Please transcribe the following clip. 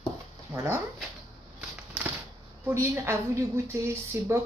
Voilà. Pauline a voulu goûter ces box.